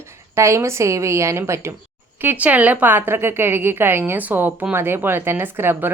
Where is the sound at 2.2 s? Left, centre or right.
Right.